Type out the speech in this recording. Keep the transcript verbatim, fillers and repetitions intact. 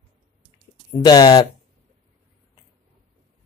That.